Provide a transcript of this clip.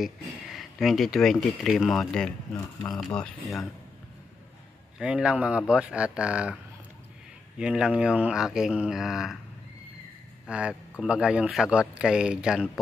2023 model, no, mga boss. Yun. So yun lang mga boss, at yun lang yung aking kumbaga yung sagot kay John Paul.